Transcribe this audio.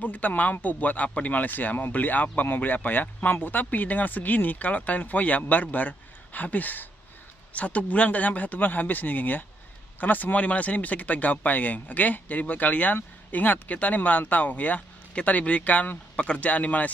Kita mampu buat apa di Malaysia, mau beli apa ya, mampu. Tapi dengan segini kalau kalian foya barbar habis satu bulan, nggak sampai satu bulan habis nih, geng ya. Karena semua di Malaysia ini bisa kita gapai, geng. Oke, jadi buat kalian ingat, kita ini merantau ya, kita diberikan pekerjaan di Malaysia.